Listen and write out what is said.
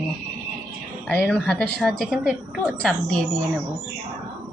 আর এরকম হাতের সাহায্যে কিন্তু একটু চাপ দিয়ে দিয়ে নেব।